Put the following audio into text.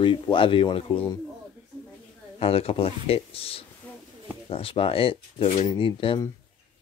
Whatever you want to call them. Had a couple of hits. That's about it. Don't really need them.